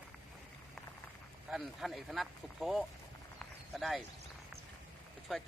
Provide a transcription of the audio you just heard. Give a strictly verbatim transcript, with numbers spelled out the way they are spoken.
ท่านท่านเอกธนัทสุขโท ก็ได้ ไปช่วย